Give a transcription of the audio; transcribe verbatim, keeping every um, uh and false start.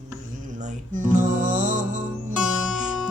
หน่อยน้อง